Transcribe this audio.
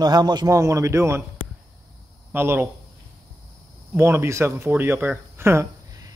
Know how much more I'm going to be doing. My little wannabe 740 up there.